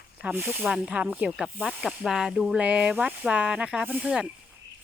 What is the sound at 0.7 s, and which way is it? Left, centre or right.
Speech, centre.